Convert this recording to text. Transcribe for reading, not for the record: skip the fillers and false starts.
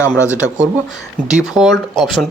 আমরা যেটা করব, ডিফল্ট অপশন।